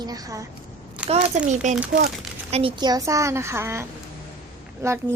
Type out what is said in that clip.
นะคะ ก็จะมีเป็นพวกอันนี้เกี๊ยวซ่านะคะ ล็อตนี้